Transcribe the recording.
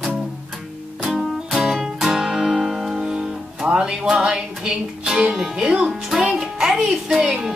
Barley wine, pink gin, he'll drink anything.